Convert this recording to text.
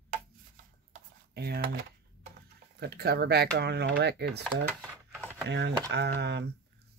And put the cover back on and all that good stuff. And